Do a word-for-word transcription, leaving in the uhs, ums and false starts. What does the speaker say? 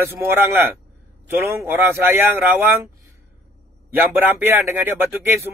Semua orang lah. Tolong orang Selayang, Rawang yang berhampiran dengan dia, Batu Caves.